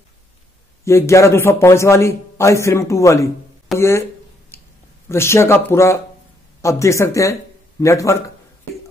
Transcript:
ये 11205 वाली, आई फिल्म 2 वाली। ये रशिया का पूरा आप देख सकते हैं नेटवर्क।